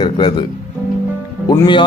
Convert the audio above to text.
இருக்கிறது. உண்மையான.